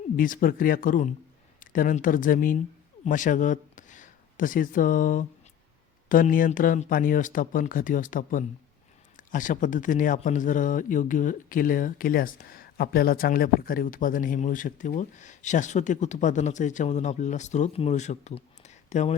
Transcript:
बीज प्रक्रिया करून त्यानंतर जमीन मशागत तसेच तण नियंत्रण, पाणी व्यवस्थापन, खत व्यवस्थापन अशा पद्धतीने आपण जर योग्य केल्यास आपल्याला चांगल्या प्रकारे उत्पादन हे मिळू शकते व शाश्वत एक उत्पादनाचा याच्यामधून आपल्याला स्रोत मिळू शकतो. त्यामुळे.